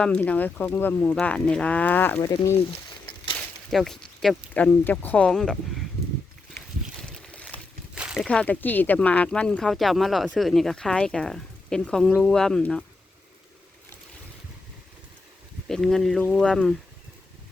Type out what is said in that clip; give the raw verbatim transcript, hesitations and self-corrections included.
มพี่น้องเอ้ยของรวมหมู่บ้านนี่ละบ่ได้มี เจ้าเจ้าอันเจ้าของดอก แต่ข้าวตะกี้แต่หมากมันเขาเจ้ามาเลาะซื้อนี่ก็ขายก็เป็นของรวมเนาะ เป็นเงินรวม